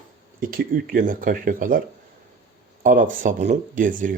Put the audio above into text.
2-3 yemek kaşığı kadar Arap sabunu gezdiriyorum.